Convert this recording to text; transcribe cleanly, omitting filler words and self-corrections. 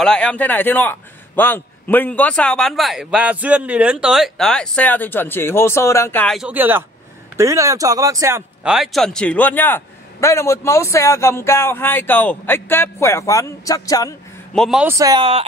Là em thế này thế nọ. Vâng, mình có sao bán vậy và duyên thì đến tới. Đấy, xe thì chuẩn chỉ, hồ sơ đang cài chỗ kia kìa. Tí nữa em cho các bác xem. Đấy, chuẩn chỉ luôn nhá. Đây là một mẫu xe gầm cao hai cầu, ếch kép khỏe khoắn, chắc chắn. Một mẫu xe.